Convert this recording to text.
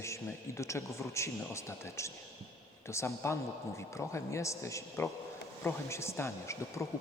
I do czego wrócimy ostatecznie. To sam Pan Bóg mówi: prochem jesteś, prochem się staniesz, do prochu.